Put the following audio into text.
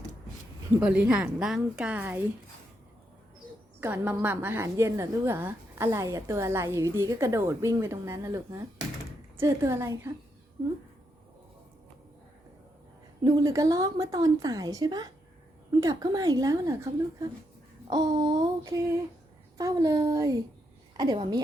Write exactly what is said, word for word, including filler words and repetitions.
บริหารร่างกาย ก่อนมัมมัมอาหารเย็นเหรอลูกเหรอ อะไรอะตัวอะไรอยู่ดีๆก็กระโดดวิ่งไปตรงนั้นนะลูกฮะ เจอตัวอะไรคะหึหนูหรือกระรอกเมื่อตอนสายใช่ปะมันกลับเข้ามาอีกแล้วเหรอครับลูกครับโอเค เฝ้าเลยอ่ะเดี๋ยวมามี